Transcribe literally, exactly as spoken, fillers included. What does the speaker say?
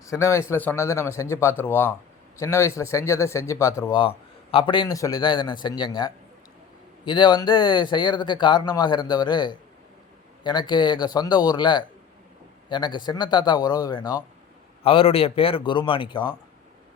சின்ன வயசில் சொன்னதை நம்ம செஞ்சு பார்த்துருவோம், சின்ன வயசில் செஞ்சதை செஞ்சு பார்த்துருவோம் அப்படின்னு சொல்லி தான் இதை நான் செஞ்சேங்க. இதை வந்து செய்கிறதுக்கு காரணமாக இருந்தவர் எனக்கு எங்கள் சொந்த ஊரில் எனக்கு சின்ன தாத்தா உறவு வேணும். அவருடைய பேர் குருமாணிக்கம்.